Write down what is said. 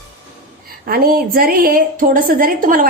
आणि जरी हे थोडंसं जरी तुम्हाला